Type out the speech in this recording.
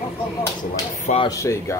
So like 5 shake, guys.